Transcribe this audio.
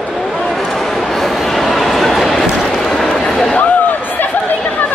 Oh, Stephanie.